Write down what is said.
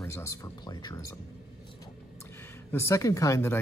Us for plagiarism. The second kind that I